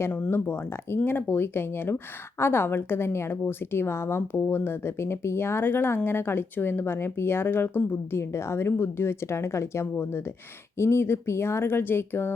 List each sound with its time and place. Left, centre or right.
0.3 s speech: left